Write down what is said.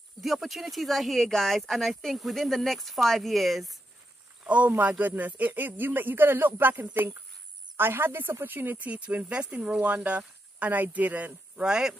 The opportunities are here, guys, and I think within the next 5 years, oh my goodness, you're going to look back and think, I had this opportunity to invest in Rwanda and I didn't, right?